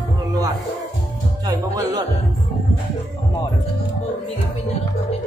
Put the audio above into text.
Luar. Trời, bơ̆ luar. Mò đấy.